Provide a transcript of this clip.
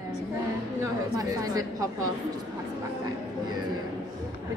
There. You might find it pop off, just pass it back down. Yeah.